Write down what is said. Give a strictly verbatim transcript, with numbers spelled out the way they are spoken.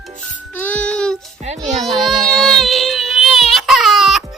ไม่มีอะไรเลย